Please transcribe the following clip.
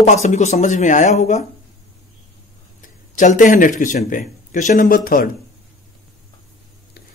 आप सभी को समझ में आया होगा। चलते हैं नेक्स्ट क्वेश्चन पे। Question number third.